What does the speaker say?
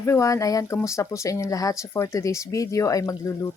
Everyone, ayan, kumusta po sa inyong lahat? So for today's video ay magluluto